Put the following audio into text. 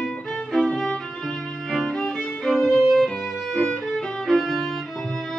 (no speech)